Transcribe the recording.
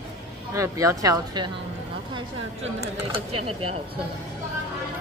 那个比较挑剔哈，然后看一下炖的那个酱会比较好吃吗？